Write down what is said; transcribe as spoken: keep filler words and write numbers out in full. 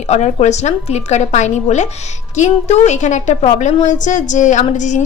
Order করেছিলাম, ফ্লিপকার্টে পাইনি বলে। কিন্তু এখানে একটা প্রবলেম হয়েছে যে আমাদের যে জিনিস।